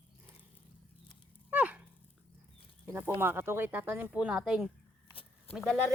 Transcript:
Ah. Yan na po mga katuki, tatanim po natin. May dala.